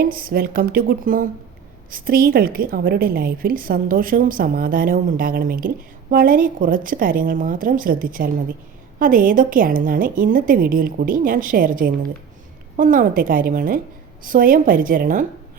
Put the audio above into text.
Friends, welcome to good mom. സ്ത്രീകൾക്ക് അവരുടെ ലൈഫിൽ സന്തോഷവും സമാധാനവും ഉണ്ടാകണമെങ്കിൽ വളരെ കുറച്ച് കാര്യങ്ങൾ മാത്രം ശ്രദ്ധിച്ചാൽ മതി. അതേതൊക്കെയാണെന്നാണ് ഇന്നത്തെ വീഡിയോയിൽ കൂടി ഞാൻ ഷെയർ ചെയ്യുന്നത്. ഒന്നാമത്തെ കാര്യമാണ് സ്വയം പരിചരണം.